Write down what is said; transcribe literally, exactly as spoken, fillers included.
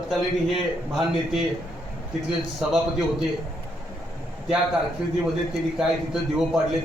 तत्कालीन हे महान नेते तिथले सभापती होते. त्या कारकिर्दीमध्ये त्यांनी काय तिथं दिवं पाडले.